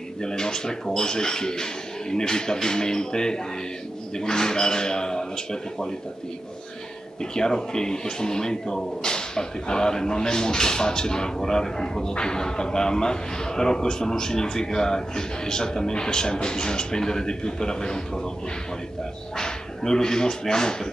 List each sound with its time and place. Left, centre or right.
0.2 s speech: centre
7.2 s speech: centre
19.3 s speech: centre